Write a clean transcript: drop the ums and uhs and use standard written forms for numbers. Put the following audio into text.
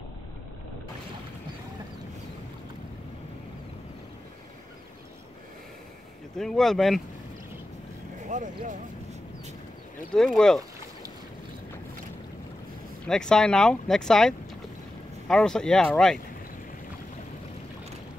You're doing well, man. You're doing well. Next side now. Next side. Other side. Yeah, right.